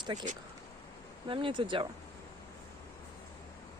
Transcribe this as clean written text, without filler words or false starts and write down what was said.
Takiego. Na mnie to działa.